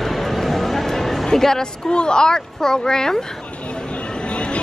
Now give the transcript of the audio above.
We got a school art program.